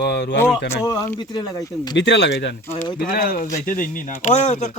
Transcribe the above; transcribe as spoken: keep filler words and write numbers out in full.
রুয়া লইতা নাই? ও আমি ভিতরে লাগাইতাম। ভিতরে লাগাইতান? হয়, ওই তো। ভিতরে যাইতে দেননি না? ওই তো।